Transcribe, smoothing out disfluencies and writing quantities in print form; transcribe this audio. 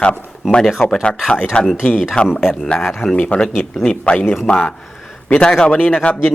ครับไม่ได้เข้าไปทักทายท่านที่ถ้ำแอ่นนะฮะท่านมีภารกิจรีบไปรีบมา ปิดท้ายข่าววันนี้นะครับยิน